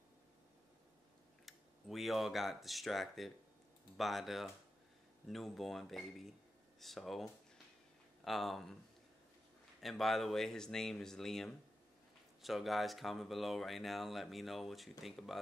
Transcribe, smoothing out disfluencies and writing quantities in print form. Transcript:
We all got distracted by the newborn baby. So, and by the way, his name is Liam. So guys, comment below right now and let me know what you think about.